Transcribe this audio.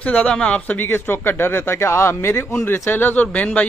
सबसे ज़्यादा हमें आप सभी के स्टॉक का डर रहता है कि मेरे उन रिसेलर्स और बहन भाई।